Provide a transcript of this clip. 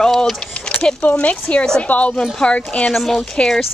Old pit bull mix here at the Baldwin Park Animal Care.